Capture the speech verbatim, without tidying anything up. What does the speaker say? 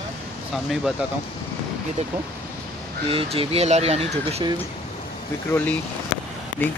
सामने ही बताता हूँ। ये देखो, ये जे V L R यानी जोगेश्वरी विक्रोली लिंक।